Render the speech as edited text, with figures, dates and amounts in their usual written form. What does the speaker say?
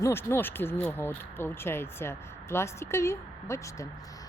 Ножки в нього, от, виходить, пластикові, бачите?